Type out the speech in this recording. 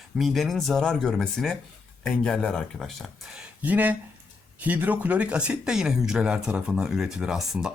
Midenin zarar görmesini engeller arkadaşlar. Yine hidroklorik asit de yine hücreler tarafından üretilir aslında.